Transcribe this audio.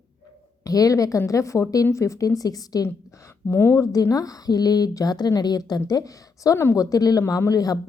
ಹೇಳಬೇಕಂದ್ರೆ 14, 15, 16 3 ದಿನ ಇಲ್ಲಿ ಜಾತ್ರೆ ನಡೆಯುತ್ತಂತೆ. ಸೊ ನಮ್ಗೆ ಗೊತ್ತಿರಲಿಲ್ಲ, ಮಾಮೂಲಿ ಹಬ್ಬ.